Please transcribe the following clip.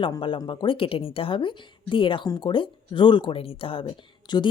লম্বা লম্বা করে কেটে নিতে হবে, দিয়ে এরকম করে রোল করে নিতে হবে। যদি